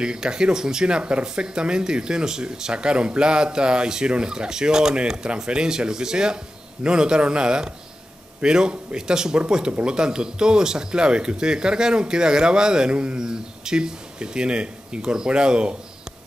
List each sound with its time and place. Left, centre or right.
0.0 s speech: centre